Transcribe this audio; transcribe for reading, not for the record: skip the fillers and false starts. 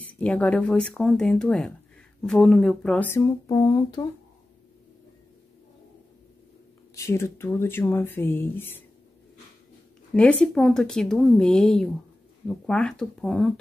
E agora, eu vou escondendo ela. Vou no meu próximo ponto, tiro tudo de uma vez. Nesse ponto aqui do meio, no quarto ponto,